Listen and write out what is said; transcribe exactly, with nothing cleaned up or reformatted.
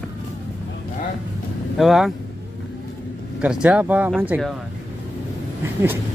Ya Bang. Kerja apa mancing? Kerja, Mas.